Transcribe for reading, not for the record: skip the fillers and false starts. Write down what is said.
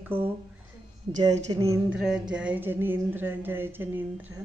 को जय जिनेंद्र, जय जिनेंद्र, जय जिनेंद्र।